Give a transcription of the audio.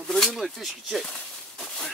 Дровяной печке чай.